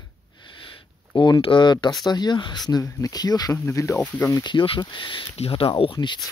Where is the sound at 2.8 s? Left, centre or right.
Left.